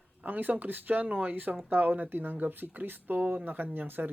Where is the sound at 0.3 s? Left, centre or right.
Right.